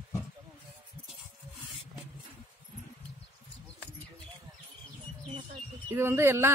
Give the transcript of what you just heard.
இது வந்து எல்லாம்.